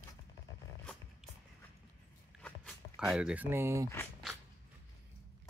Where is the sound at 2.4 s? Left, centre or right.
Centre.